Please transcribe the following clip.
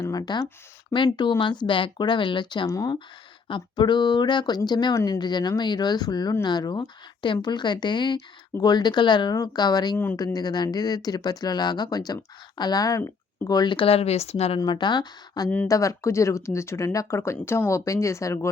అనమాట. మేము 2 months back కూడా వెళ్ళొచ్చాము. అప్పుడు కూడా కొంచెమే ఉండిండ్రు జనం. ఈరోజు ఫుల్ ఉన్నారు. టెంపుల్కి అయితే gold colour covering ఉంటుంది కదండి, తిరుపతిలో లాగా కొంచెం అలా గోల్డ్ కలర్ వేస్తున్నారనమాట. అంత వర్క్ జరుగుతుంది చూడండి. అక్కడ కొంచెం ఓపెన్ చేశారు.